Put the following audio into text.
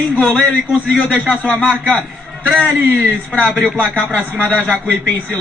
Goleiro e conseguiu deixar sua marca. Trellis para abrir o placar para cima da Jacuipense.